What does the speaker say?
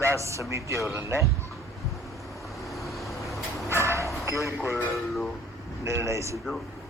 Das ಸಮಿತಿಯವರನ್ನೇ ಕೇಳಿಕೊಳ್ಳಲು ನಿರ್ಣಯಿಸಿದ್ದು.